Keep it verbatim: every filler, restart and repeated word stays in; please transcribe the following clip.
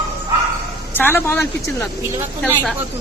చాలా బాధ అనిపించింది నాకు, తెలుసా?